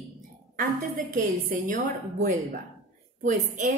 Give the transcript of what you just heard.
Antes de que el Señor vuelva, pues Él